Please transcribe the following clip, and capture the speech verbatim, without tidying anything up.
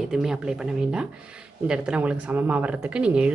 எதுவுமே அப்ளை பண்ண வேண்டாம். இந்த இடத்துல உங்களுக்கு சமமாக வர்றதுக்கு நீங்கள்.